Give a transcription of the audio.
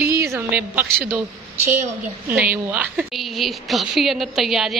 Please हमें बख्श दो। 6 हो गया। नहीं हुआ। ये काफी है ना तैयारियां।